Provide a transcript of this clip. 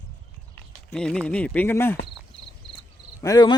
นี่ นี่ นี่ ปีนขึ้นมา มาเร็วมา